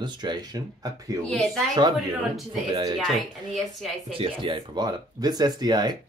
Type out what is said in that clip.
Administration Appeals Yeah, they Tribunal put it on to the SDA, and the SDA said yes. It's the SDA provider. This SDA.